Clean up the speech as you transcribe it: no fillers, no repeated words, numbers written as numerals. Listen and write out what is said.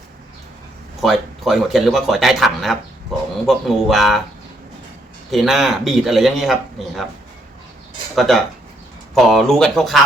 คอยหัวเทียนหรือว่าคอยใต้ถังนะครับ ของพวกนูวา เทน่าบีดอะไรอย่างนี้ครับนี่ครับ ก็จะ พอรู้กันคร่าวๆ